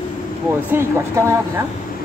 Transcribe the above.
もう生育は効かないわけじゃん。